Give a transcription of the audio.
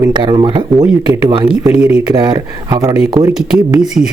காரணமாக ஓய்வு கேட்டு வாங்கி வெளியேறியிருக்கிறார். அவருடைய கோரிக்கைக்கு பிசிசிஐ.